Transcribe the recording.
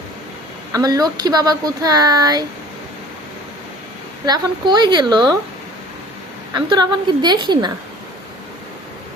আমার লক্ষ্মী বাবা কোথায়? রাফান কই গেল? আমি তো রাফানকে দেখি না।